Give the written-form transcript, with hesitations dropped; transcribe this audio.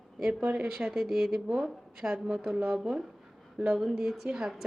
এরপর এর সাথে দিয়ে দেব স্বাদ মতো লবণ। লবণ দিয়েছি হাফ।